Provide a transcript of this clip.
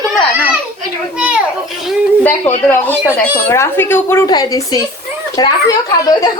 তোমরা নাও। দেখো ওদের অবস্থা দেখো, রাফিকে উপরে উঠাই দিছি, রাফিও খাবে। দেখো।